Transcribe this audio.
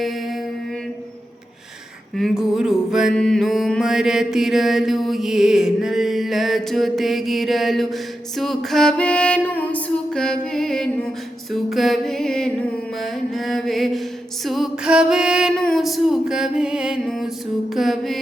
ಗುರುವನ್ನು ಮರೆತಿರಲು ಏನಲ್ಲ ಜೊತೆಗಿರಲು, ಸುಖವೇನು ಸುಖವೇನು ಸುಖವೇನು ಮನವೇ, ಸುಖವೇನು ಸುಖವೇನು ಸುಖವೇ.